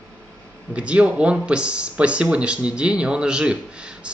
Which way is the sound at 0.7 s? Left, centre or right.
Centre.